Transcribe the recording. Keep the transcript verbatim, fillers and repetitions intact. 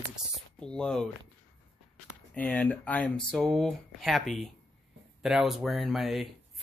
Explode. And I am so happy that I was wearing my